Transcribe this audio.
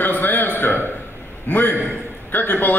Красноярска мы, как и полагается,